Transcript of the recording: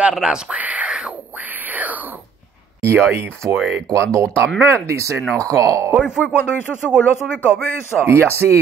Garras. Y ahí fue cuando Otamendi se enojó. Ahí fue cuando hizo su golazo de cabeza. Y así